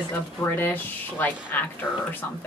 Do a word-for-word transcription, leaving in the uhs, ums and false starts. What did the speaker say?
A British like actor or something.